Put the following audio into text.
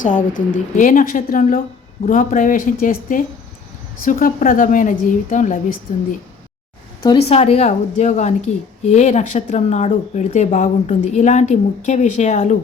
సాగుతుంది? ఏ నక్షత్రంలో గృహప్రవేశం చేస్తే సుఖప్రదమైన జీవితం లభిస్తుంది? తొలిసారిగా ఉద్యోగానికి ఏ నక్షత్రం నాడు పెడితే బాగుంటుంది? ఇలాంటి ముఖ్య విషయాలు.